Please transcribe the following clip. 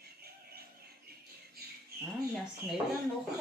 Miaskinay io zany.